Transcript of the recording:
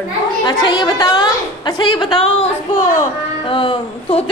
अच्छा ये बताओ उसको सोते।